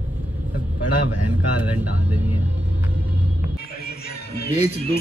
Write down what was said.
बड़ा बहन का लंडा आदमी है। बेच दो।